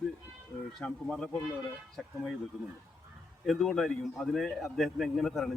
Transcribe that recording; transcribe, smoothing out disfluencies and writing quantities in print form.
ശ്യാംകുമാറിനെ പോലുള്ളവരെ ശക്തമായി എതിർക്കുന്നുണ്ട്. എന്തുകൊണ്ടായിരിക്കും അതിനെ അദ്ദേഹത്തിന് എങ്ങനെ തരണം?